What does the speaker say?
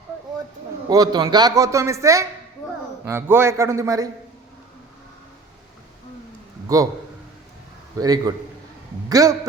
ఓత్వం. గా గోత్వం ఇస్తే గో ఎక్కడుంది మరి? Go. Very good. గ.